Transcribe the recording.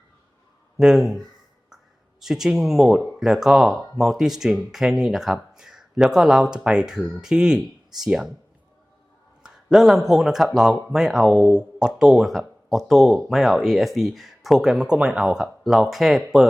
1 switching mode แล้วก็ multi stream แค่นี้นะครับ แล้วก็เราจะไปถึงที่เสียง เรื่องลำโพงนะครับ เราไม่เอา auto นะครับ auto ไม่เอา AFV โปรแกรมมันก็ไม่เอาครับ เราแค่เปิด